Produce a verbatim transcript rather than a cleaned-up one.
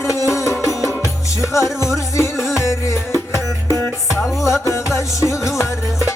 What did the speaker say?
Çıkar vur zilleri, salla da kaşıkları.